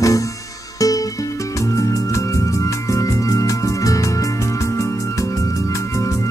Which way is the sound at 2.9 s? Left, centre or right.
Left.